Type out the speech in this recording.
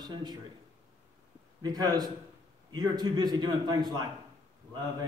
Century because you're too busy doing things like loving.